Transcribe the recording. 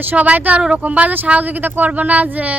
সবাই তো আর ওরকম বাজে সহযোগিতা করবো না যে।